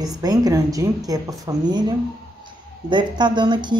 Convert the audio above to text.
Bem grandinho, porque é pra família. Deve estar dando aqui.